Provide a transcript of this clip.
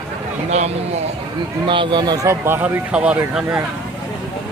নাম না জানা সব বাহারি খাবার এখানে।